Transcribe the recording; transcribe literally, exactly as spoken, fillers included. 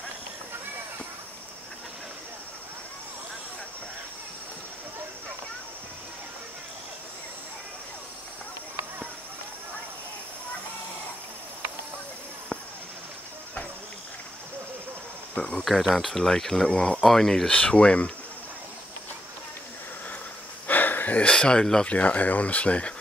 But we'll go down to the lake in a little while. I need a swim. It's so lovely out here, honestly.